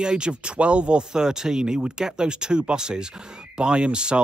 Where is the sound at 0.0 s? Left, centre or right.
Right.